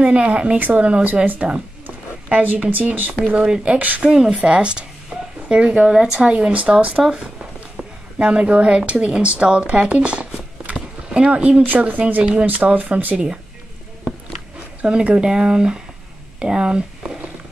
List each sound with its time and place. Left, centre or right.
0.0 s a woman's voice: right
0.6 s speech: right
3.4 s a woman's voice: centre
3.7 s speech: right
4.0 s a woman's voice: centre
8.2 s a woman's voice: right
14.8 s speech: right